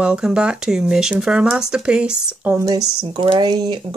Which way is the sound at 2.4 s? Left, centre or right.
Right.